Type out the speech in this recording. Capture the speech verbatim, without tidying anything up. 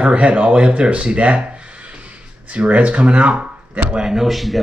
Her head all the way up there. See that? See where her head's coming out? That way I know she's got